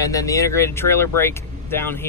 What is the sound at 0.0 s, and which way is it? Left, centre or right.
Speech, centre.